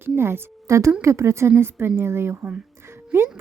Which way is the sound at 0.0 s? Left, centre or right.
Right.